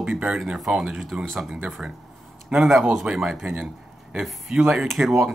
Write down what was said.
Be buried in their phone, they're just doing something different. None of that holds weight in my opinion. If you let your kid walk